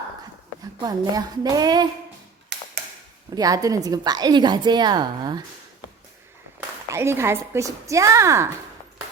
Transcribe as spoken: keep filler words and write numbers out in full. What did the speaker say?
갖고 왔네요. 네. 우리 아들은 지금 빨리 가재요. 빨리 가고 싶죠?